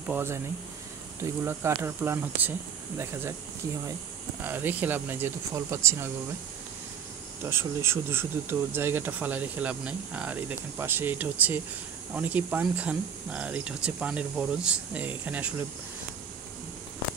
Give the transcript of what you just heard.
পাওয়া যায়নি। তো এগুলা কাটার প্ল্যান হচ্ছে, দেখা যাক কি হয়। রেখে লাভ নাই, যেহেতু ফল পাচ্ছি না ওইভাবে, তো আসলে শুধু শুধু তো জায়গাটা ফালায় রেখে লাভ নাই। আর এই দেখেন পাশে এটা হচ্ছে, অনেকেই পান খান, আর এটা হচ্ছে পানের বরজ। এখানে আসলে।